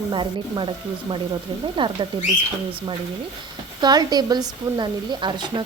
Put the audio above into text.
Marinate ಮಾಡೋಕ್ಕೆ use ಮಾಡಿರೋದ್ರಿಂದ ಇಲ್ಲಿ ಅರ್ಧ table spoon use ಮಾಡಿದ್ದೀನಿ. ಕಾಲು ಟೇಬಲ್ ಸ್ಪೂನ್ ನಾನಿಲ್ಲಿ ಅರಿಶಿನ.